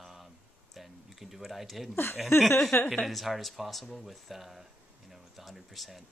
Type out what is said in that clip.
Then you can do what I did and hit it as hard as possible with 100%